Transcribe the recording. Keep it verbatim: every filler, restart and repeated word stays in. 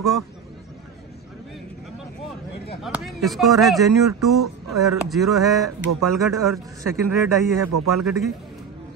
को स्कोर है JNU to और जीरो है भोपालगढ़ और सेकंड रेड आई है भोपालगढ़ की।